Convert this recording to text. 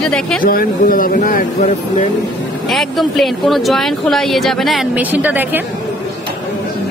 দেখেন, জয়েন্ট খোলা যাবে না, একবারে প্লেন, একদম প্লেন, কোনো জয়েন্ট খোলা ইয়ে যাবে না। এন্ড মেশিনটা দেখেন।